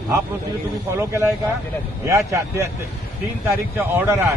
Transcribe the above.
हा प्रोसिजर तुम्ही फॉलो केलाय का? या 3 तारीखच्या ऑर्डर आहे.